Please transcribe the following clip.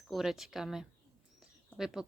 Курочками. Ви.